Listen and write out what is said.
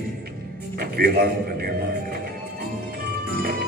विहारों का निर्माण करवाया।